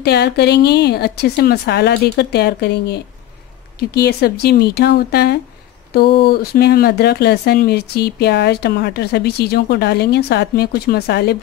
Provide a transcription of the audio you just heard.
तैयार करेंगे, अच्छे से मसाला देकर तैयार करेंगे, क्योंकि ये सब्ज़ी मीठा होता है। तो उसमें हम अदरक, लहसुन, मिर्ची, प्याज, टमाटर सभी चीज़ों को डालेंगे, साथ में कुछ मसाले।